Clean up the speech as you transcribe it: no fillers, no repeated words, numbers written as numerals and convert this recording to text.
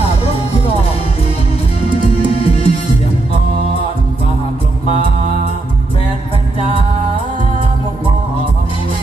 รุ่งพี่น้อง เสียงอ่อนฝากลงมา แฟนแฟนจ้า ผมขอบคุณ